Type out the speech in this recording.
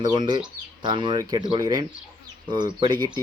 கொண்டு தாழ்மையுடன் கேட்டுக்கொள்கிறேன். ஸோ இப்படிக்கு.